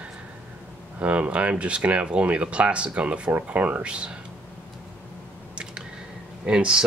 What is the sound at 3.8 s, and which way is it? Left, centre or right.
Speech, right.